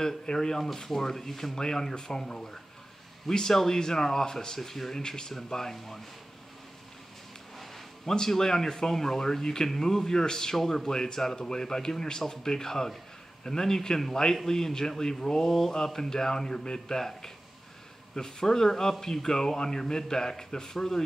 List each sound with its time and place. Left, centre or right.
0.0 s a man's voice: left
0.6 s a man's voice: centre
4.6 s speech: centre
4.9 s a man's voice: left
7.5 s a sound: centre
8.1 s a man's voice: centre
18.1 s speech: centre